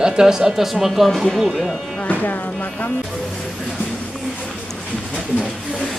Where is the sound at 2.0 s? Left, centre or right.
Left.